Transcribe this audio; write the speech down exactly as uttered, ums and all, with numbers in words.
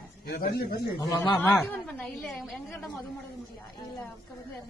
ಬರ್ಲಿ ಬರ್ಲಿ. ಇಲ್ಲ, ಹೆಂಗಡ ಮದುವೆ ಮಾಡೋದು ಮುಡಿಯ ಇಲ್ಲ ಅವಕ್ಕೆ ಬಂದು.